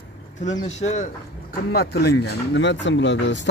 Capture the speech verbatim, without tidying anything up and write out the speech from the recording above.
Tilinishi qimmat tilingan. Nima desam bo'ladi?